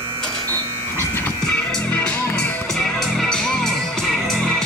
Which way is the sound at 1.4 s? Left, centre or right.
Centre.